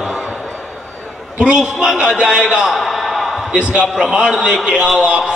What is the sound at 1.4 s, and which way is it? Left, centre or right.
A man's voice, centre.